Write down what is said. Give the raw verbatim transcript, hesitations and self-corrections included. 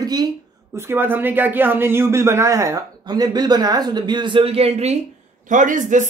की। उसके बाद हमने क्या किया, हमने न्यू बिल बनाया है, हमने बिल बनाया, so the bill receivable की entry. Third is this.